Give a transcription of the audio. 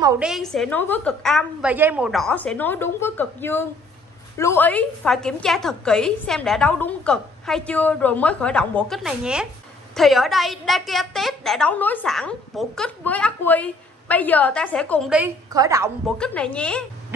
Màu đen sẽ nối với cực âm và dây màu đỏ sẽ nối đúng với cực dương. Lưu ý phải kiểm tra thật kỹ xem đã đấu đúng cực hay chưa rồi mới khởi động bộ kích này nhé. Thì ở đây Dakia Tech đã đấu nối sẵn bộ kích với ắc quy. Bây giờ ta sẽ cùng đi khởi động bộ kích này nhé.